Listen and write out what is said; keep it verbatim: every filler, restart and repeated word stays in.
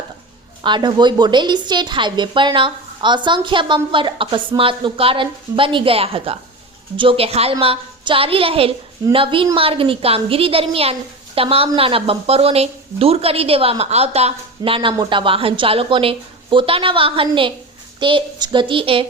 આ Dabhoi Bodeli state highway પરના અસંખ્ય બમ્પર અકસ્માતનું કારણ બની ગયા હતા. જો કે હાલમાં ચાલી રહેલ નવીન માર્ગની કામગીરી દરમિયાન તમામ નાના બમ્પરોને દૂર કરી દેવામાં આવતા નાના મોટા વાહન ચાલકોને પોતાના વાહનને તે જ ગતિએ.